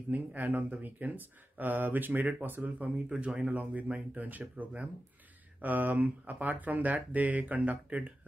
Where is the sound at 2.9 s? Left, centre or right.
Right.